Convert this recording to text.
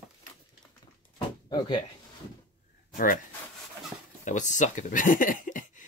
Okay. All right. That would suck if it.